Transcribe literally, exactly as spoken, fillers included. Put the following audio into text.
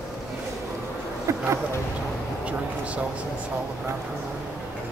Now that I've joined, you've joined yourselves in solemn matrimony.